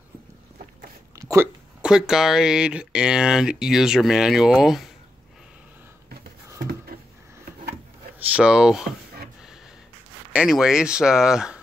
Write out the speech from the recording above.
Quick guide and user manual. So anyways,